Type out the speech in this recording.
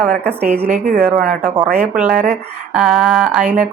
അവരൊക്കെ സ്റ്റേജിലേക്ക് കയറുവാണ് കേട്ടോ. കുറേ പിള്ളേർ അതിലെ.